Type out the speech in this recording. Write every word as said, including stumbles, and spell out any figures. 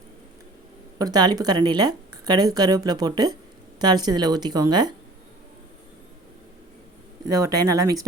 ஒரு தாளிப்பு கரண்டியில் கடுகு கருவேப்பிலை போட்டு தாளித்து இதில் ஊற்றிக்கோங்க. இதை ஒரு டைம் நல்லா மிக்ஸ்.